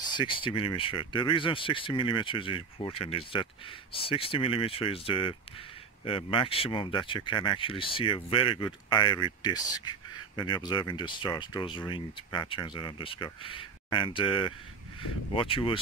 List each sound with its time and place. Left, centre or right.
0.1 s speech: centre